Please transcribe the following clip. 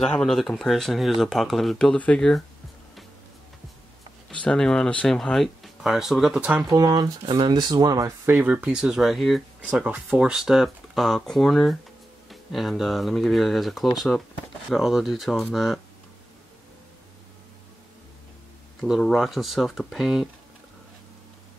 I have another comparison. Here's Apocalypse Build-A-Figure, standing around the same height. Alright, so we got the time pull on, and then this is one of my favorite pieces right here. It's like a 4-step corner, and let me give you guys a close-up. Got all the detail on that. The little rocks and stuff, the paint.